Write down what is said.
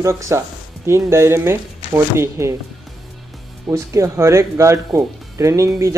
सुरक्षा 3 दायरे में होती है। उसके हर एक गार्ड को ट्रेनिंग दी।